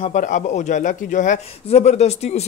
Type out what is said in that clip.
पर अब उजाला की जो है ज़बरदस्ती उसे।